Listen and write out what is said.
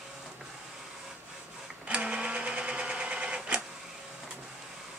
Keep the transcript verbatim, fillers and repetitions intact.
(no speech)